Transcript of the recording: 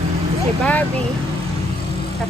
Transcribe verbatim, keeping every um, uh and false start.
Si Bobby.